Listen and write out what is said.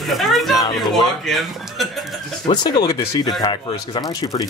Out of the way. Let's take a look at the seeded pack first, because I'm actually pretty